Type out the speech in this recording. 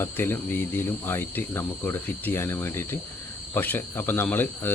നീളത്തിലും വീതിയിലും ആയിട്ട് നമുക്കിവിടെ ഫിറ്റ് ചെയ്യാനും വേണ്ടിയിട്ട്. പക്ഷേ അപ്പം നമ്മൾ